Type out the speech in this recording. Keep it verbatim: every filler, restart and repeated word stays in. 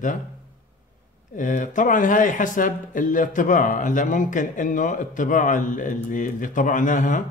طبعا هاي حسب الطباعة. هلا ممكن انه الطباعة اللي اللي طبعناها.